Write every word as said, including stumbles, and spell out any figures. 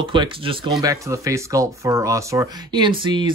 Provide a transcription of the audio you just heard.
Quick, just going back to the face sculpt for uh, Sora, you can see he's